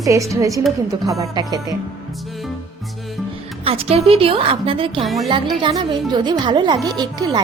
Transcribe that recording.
Test হয়েছিল কিন্তু খাবারটা খেতে। আজকের ভিডিও আপনাদের কেমন লাগলো জানাবেন। যদি ভালো লাগে একটি লাইক।